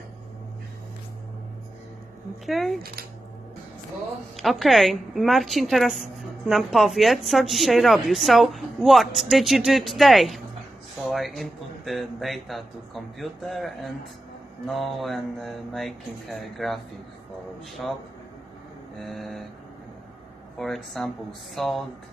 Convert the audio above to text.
Okej. Okej, Marcin teraz nam powie, co dzisiaj robił. So, what did you do today? So I input the data to computer and now I'm making a graphic for shop. For example, salt.